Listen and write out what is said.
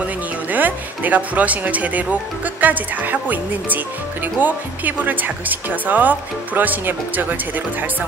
보는 이유는 내가 brushing을 제대로 끝까지 다 하고 있는지, 그리고 피부를 자극시켜서 brushing의 목적을 제대로 달성.